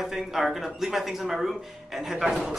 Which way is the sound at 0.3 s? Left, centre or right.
Centre.